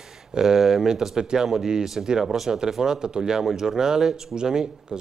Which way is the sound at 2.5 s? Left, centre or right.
Centre.